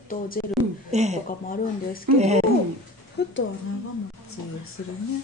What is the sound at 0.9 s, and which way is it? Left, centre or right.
Speech, centre.